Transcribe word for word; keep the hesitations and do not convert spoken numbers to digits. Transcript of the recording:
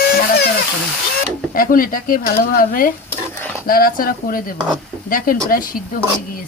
নাড়াচাড়া করে। এখন এটাকে ভালোভাবে লাড়াচাড়া করে দেব। দেখেন প্রায় সিদ্ধ হয়ে গিয়েছে।